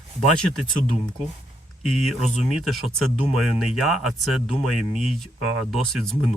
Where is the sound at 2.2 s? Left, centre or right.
Left.